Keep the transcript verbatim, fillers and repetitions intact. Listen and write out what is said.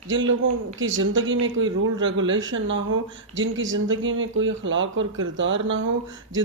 जिन लोगों की ज़िंदगी में कोई रूल रेगुलेशन ना हो, जिनकी ज़िंदगी में कोई अखलाक और किरदार ना हो।